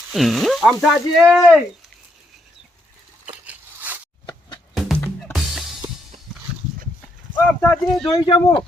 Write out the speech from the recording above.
અમથાજી, અમથાજી, જોઈ જાઉં હું.